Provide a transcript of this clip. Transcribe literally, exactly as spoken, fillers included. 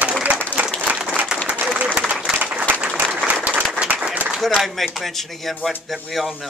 And could I make mention again what that we all know?